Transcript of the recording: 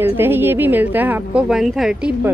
मिलते हैं। ये भी मिलता है आपको 130 पर।